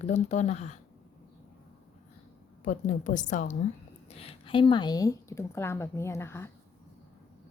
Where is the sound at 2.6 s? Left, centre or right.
Left; by 6.5 s centre.